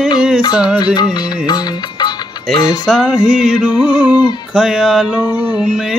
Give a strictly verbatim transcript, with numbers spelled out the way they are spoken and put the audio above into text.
सादे, ऐसा ही रूप ख्यालों में।